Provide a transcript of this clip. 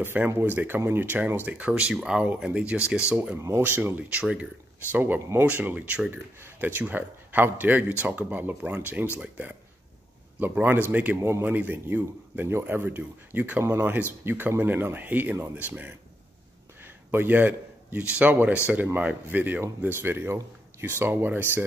The fanboys, they come on your channels, they curse you out, and they just get so emotionally triggered. So emotionally triggered that you have, how dare you talk about LeBron James like that? LeBron is making more money than you'll ever do. You coming in and hating on this man. But yet, you saw what I said in my video, this video. You saw what I said.